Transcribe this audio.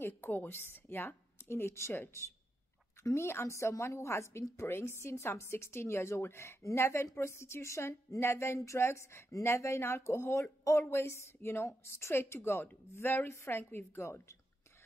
A course, yeah, in a church. Me, I'm someone who has been praying since I'm 16 years old. Never in prostitution, never in drugs, never in alcohol. Always, you know, straight to God. Very frank with God.